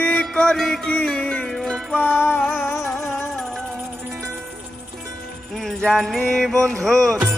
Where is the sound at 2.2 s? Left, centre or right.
Left.